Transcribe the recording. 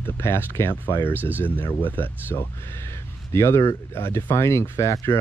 The past campfires is in there with it. So the other defining factor,